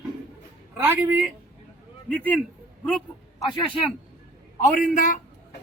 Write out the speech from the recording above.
Raghavi Nitin group association ಅವರಿಂದ.